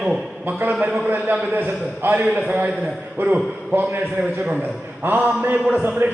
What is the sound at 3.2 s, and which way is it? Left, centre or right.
A man's voice, right.